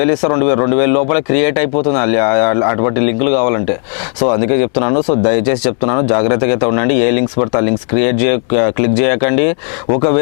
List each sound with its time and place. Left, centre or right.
0.0 s speech: left